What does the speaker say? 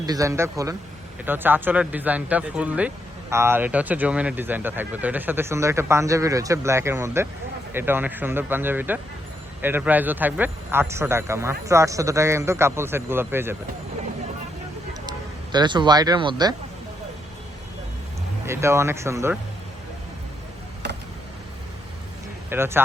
ডিজাইনটা খোলেন, এটা হচ্ছে আঁচলের ডিজাইনটা ফুললি, আর এটা হচ্ছে জমিনের ডিজাইনটা থাকবে। তো এটার সাথে সুন্দর একটা পাঞ্জাবি রয়েছে ব্ল্যাকের মধ্যে, এটা অনেক সুন্দর পাঞ্জাবিটা। এটার প্রাইসও থাকবে 800 টাকা, মাত্র 800 টাকা কিন্তু কাপল সেটগুলো পেয়ে যাবে। তো এটা হচ্ছে হোয়াইটের মধ্যে, এটাও অনেক সুন্দর। এটা হচ্ছে।